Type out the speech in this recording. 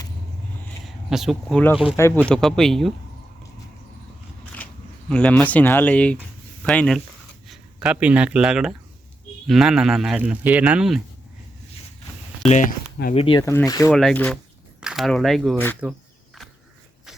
આ સૂકું લાકડું કાપ્યું તો કપાઈ ગયું, એટલે મશીન હાલે એ ફાઇનલ. કાપી નાખે લાકડા નાના નાના, એટલે એ નાનું ને. એટલે આ વિડીયો તમને કેવો લાગ્યો? સારો લાગ્યો હોય તો.